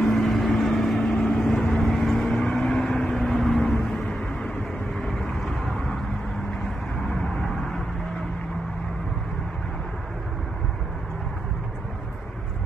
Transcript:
(no speech)